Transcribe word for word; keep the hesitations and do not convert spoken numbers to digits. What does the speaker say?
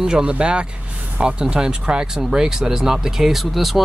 On the back, oftentimes cracks and breaks. That is not the case with this one.